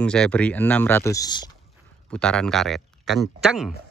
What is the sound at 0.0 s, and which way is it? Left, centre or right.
Speech, centre.